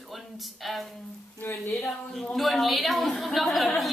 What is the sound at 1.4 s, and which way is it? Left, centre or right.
Speech, left.